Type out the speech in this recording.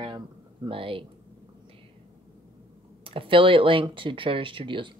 My affiliate link to Treasure Studios